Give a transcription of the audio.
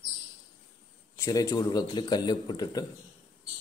ചെറിയ ചൂടുവെള്ളത്തിൽ കല്ലുപ്പിട്ടിട്ട്.